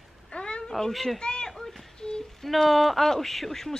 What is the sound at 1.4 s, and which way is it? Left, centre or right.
Children playing, centre.